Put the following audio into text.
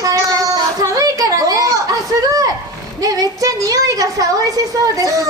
寒いからね。あ、すごいね、めっちゃ匂いがさ、美味しそうです。